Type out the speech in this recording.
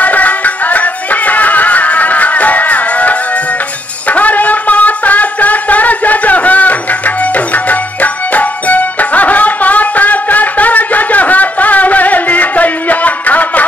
अरे माता का दर्जा जहाँ, माता का दर्जा जहाँ पावेली गैया।